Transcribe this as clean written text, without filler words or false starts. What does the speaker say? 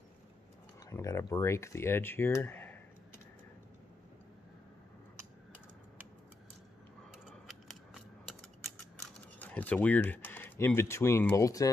I gotta break the edge here. It's a weird in-between molten.